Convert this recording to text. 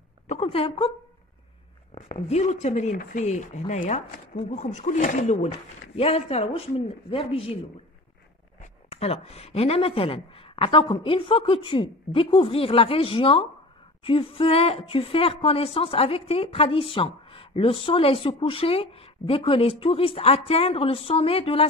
دوك نفهمكم، نديروا التمرين في هنايا ونقول لكم شكون اللي يجي الأول. يا هل ترى واش من verbe يجي الأول؟ Alors هنا مثلا عطاوكم: une fois que tu découvrir la région, tu fais connaissance avec tes traditions. Le soleil se couchait dès que les touristes atteignent le sommet de la.